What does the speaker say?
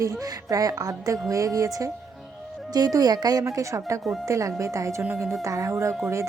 প্রায় অর্ধেক হয়ে গিয়েছে। যেহেতু একাই আমাকে সবটা করতে লাগবে, তাই জন্য কিন্তু তাড়াহুড়া করে।